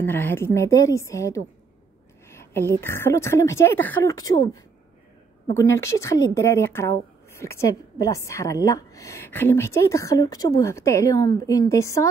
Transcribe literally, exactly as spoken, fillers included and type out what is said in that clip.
راه هاد المدارس هادو اللي دخلوا تخليهم حتى يدخلوا الكتب، ما قلنا لكش تخلي الدراري يقراو في الكتاب بلا الصحراء، لا، خليهم حتى يدخلوا الكتب وهبطي عليهم une descente.